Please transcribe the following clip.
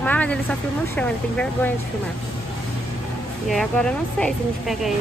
Mas ele só filma o chão, ele tem vergonha de filmar. E aí agora eu não sei se a gente pega ele.